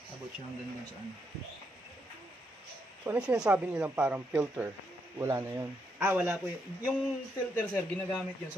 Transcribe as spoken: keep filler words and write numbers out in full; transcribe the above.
Abot siya hanggang dun sa ano. So ano yung sinasabi nilang parang filter? Wala na yun. Ah, wala po yun. Yung filter, sir, ginagamit yun.